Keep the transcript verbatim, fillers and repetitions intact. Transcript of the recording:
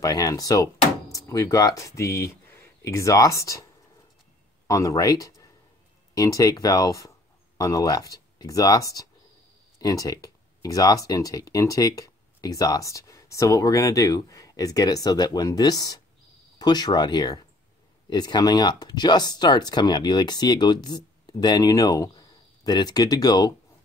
By hand. So we've got the exhaust on the right, intake valve on the left. Exhaust, intake, exhaust, intake, intake, exhaust. So what we're gonna do is get it so that when this push rod here is coming up, just starts coming up, you like see it go, zzz, then you know that it's good to go.